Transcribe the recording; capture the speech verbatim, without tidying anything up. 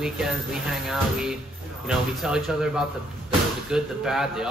Weekends, we hang out, we, you know, we tell each other about the, the, the good, the bad, the